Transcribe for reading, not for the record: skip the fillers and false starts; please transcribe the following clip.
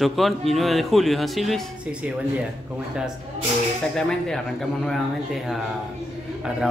Chocón y 9 de julio, ¿es así, Luis? Sí, buen día. ¿Cómo estás? Exactamente, arrancamos nuevamente a trabajar.